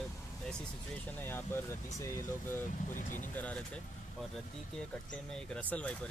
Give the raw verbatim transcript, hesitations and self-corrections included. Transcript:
ऐसी सिचुएशन है, यहाँ पर रद्दी से ये लोग पूरी क्लीनिंग करा रहे थे और रद्दी के कट्टे में एक रसल वाइपर।